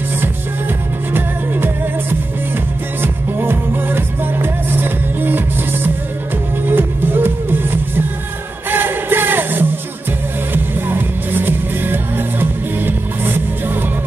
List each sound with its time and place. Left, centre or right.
1.1 s music: right